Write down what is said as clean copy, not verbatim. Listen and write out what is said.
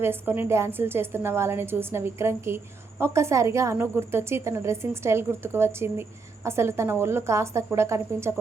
వేసుకొని డ్యాన్సులు చేస్తున్న వాళ్ళని చూసిన విక్రమ్కి ఒక్కసారిగా అను గుర్తొచ్చి తన డ్రెస్సింగ్ స్టైల్ గుర్తుకు వచ్చింది. అసలు తన ఒళ్ళు కాస్త కూడా కనిపించకుండా.